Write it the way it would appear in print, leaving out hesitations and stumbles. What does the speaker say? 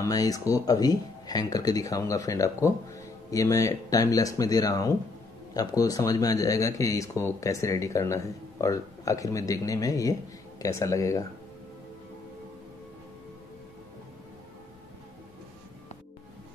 मैं इसको अभी हैंग करके दिखाऊंगा फ्रेंड आपको। ये मैं टाइम लैप्स में दे रहा हूँ, आपको समझ में आ जाएगा कि इसको कैसे रेडी करना है और आखिर में देखने में ये कैसा लगेगा।